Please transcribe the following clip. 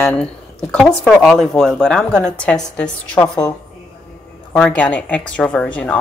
And it calls for olive oil, but I'm gonna test this Truffol organic extra virgin